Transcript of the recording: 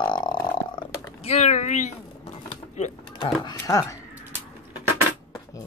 Aha.